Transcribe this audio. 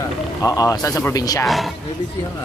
Oo, saan sa probinsya?